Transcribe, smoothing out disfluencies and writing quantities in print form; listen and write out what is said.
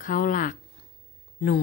เข้าหลัก หน่